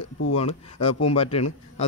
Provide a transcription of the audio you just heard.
പൂവാണ്, പൂമ്പാറ്റയാണ്.